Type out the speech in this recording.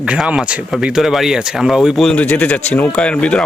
গ্রাম আছে বা ভিতরে বাড়ি আছে, আমরা ওই পর্যন্ত যেতে চাচ্ছি নৌকার ভিতরে।